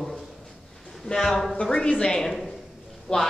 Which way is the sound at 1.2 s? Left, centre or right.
Centre.